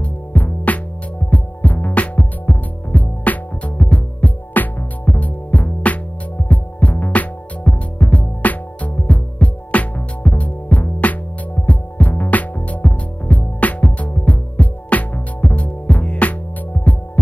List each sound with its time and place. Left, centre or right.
0.0 s music: left